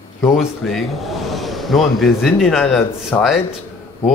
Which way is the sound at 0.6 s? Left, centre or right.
Centre.